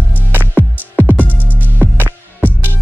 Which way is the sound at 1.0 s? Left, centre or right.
Right.